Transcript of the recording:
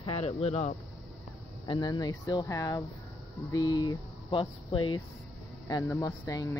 Had it lit up. And then they still have the bus place and the Mustang.